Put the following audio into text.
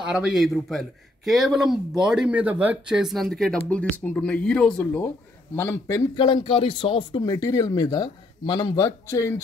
65 రూపాయలు. కేవలం బాడీ మీద వర్క్ చేసినందుకే డబ్బులు తీసుకుంటున్న ఈ రోజుల్లో మనం pen Kalamkari soft material మీద మనం వర్క్ చేయించి.